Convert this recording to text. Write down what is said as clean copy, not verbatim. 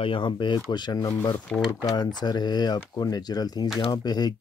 यहाँ पे है क्वेश्चन नंबर 4 का आंसर है आपको नेचुरल थिंग्स। यहाँ पे है।